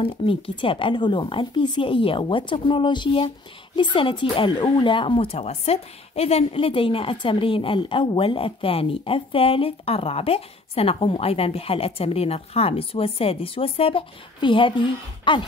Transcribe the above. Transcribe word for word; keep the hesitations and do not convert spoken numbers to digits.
من كتاب العلوم الفيزيائية والتكنولوجية للسنة الأولى متوسط. إذا لدينا التمرين الأول، الثاني، الثالث، الرابع. سنقوم أيضا بحل التمرين الخامس والسادس والسابع في هذه.